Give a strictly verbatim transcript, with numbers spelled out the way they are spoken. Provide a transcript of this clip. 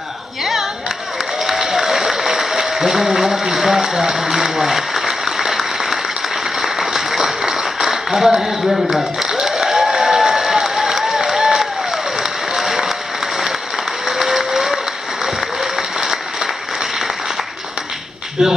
Yeah. They're gonna rock your socks off in a little while. How about a hand for everybody? Bill.